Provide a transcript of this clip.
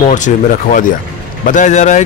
Mortuary में रखवा दिया। बताया जा रहा है।